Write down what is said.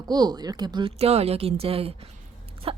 이렇게 물결 여기 이제.